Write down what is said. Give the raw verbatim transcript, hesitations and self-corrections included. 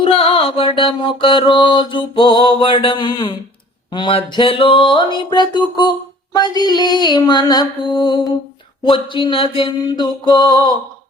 రావడం ఒక రోజు పోవడం, మధ్యలోని బ్రతుకు మజిలీ మనకు వచ్చినదెందుకో.